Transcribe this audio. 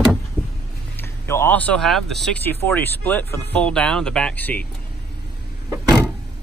You'll also have the 60-40 split for the fold down of the back seat.